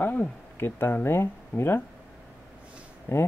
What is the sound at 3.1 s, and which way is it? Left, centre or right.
Speech, left.